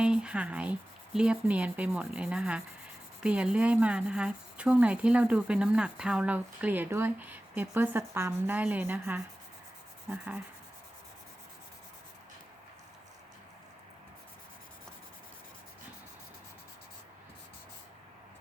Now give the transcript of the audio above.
หายเรียบเนียนไปหมดเลยนะคะ เกลี่ยเรื่อยมานะคะ ช่วงไหนที่เราดูเป็นน้ำหนักเทาเราเกลี่ยด้วย paper stump ได้เลยนะคะ